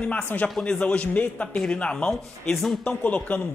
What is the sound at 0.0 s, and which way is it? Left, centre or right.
Speech, left.